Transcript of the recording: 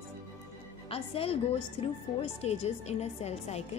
A cell goes through four stages in a cell cycle.